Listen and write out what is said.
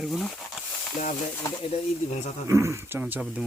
না, আপনি এটা ই দিবেন, চাপা দিবেন। চাপ।